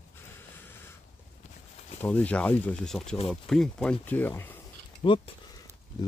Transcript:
Attendez, j'arrive, je vais sortir la pinpointer. Hop.